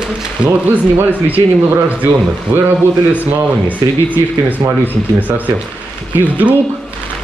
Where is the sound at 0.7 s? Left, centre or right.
Right.